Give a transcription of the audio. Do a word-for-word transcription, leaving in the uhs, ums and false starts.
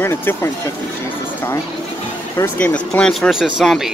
We're in a different Chuck E. Cheese this time. First game is Plants versus. Zombies.